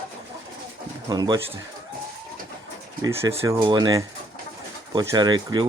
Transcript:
Вон, бачите, більше всього вони почали клювати.